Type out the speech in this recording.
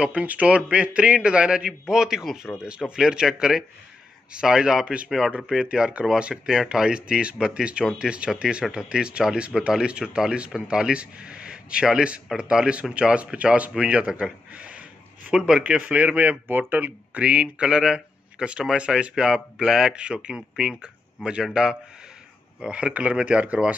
Shopping store बेहतरीन design है जी, बहुत ही खूबसूरत है। इसका फ्लेयर चेक करें, साइज़ आप इसमें ऑर्डर पे तैयार करवा सकते हैं 28, 30, 32, 34, 36, 38, 40, 42, 44, 45, 46, 48, 49, 50, 52 तक। फुल भर के फ्लेयर में bottle green colour है। कस्टमाइज साइज़ पे आप black, shocking pink, magenta हर कलर में तैयार करवा।